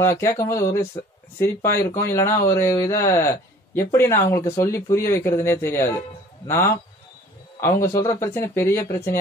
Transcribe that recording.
கேட்கும் போது ஒரு சிரிப்பா இருக்கும், இல்லைன்னா ஒரு இதை எப்படி நான் அவங்களுக்கு சொல்லி புரிய வைக்கிறதுனே தெரியாது. நான் அவங்க சொல்ற பிரச்சனை பெரிய பிரச்சனையா.